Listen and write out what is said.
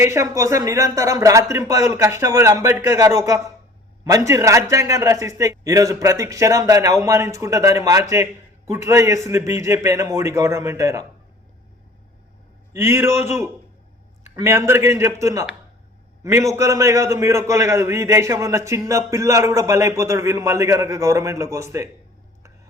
దేశం కోసం నిరంతరం రాత్రింపగలు కష్టపడి అంబేద్కర్ గారు ఒక మంచి రాజ్యాంగాన్ని రచిస్తే ఈరోజు ప్రతి క్షణం దాన్ని అవమానించుకుంటే దాన్ని మార్చే కుట్ర చేస్తుంది బీజేపీ అయినా మోడీ గవర్నమెంట్ అయినా. ఈరోజు మీ అందరికీ ఏం చెప్తున్నా, మేము ఒక్కరమే కాదు, మీరు ఒక్కరే కాదు, ఈ దేశంలో ఉన్న చిన్న పిల్లాడు కూడా బలైపోతాడు వీళ్ళు మళ్ళీ కనుక గవర్నమెంట్లోకి వస్తే.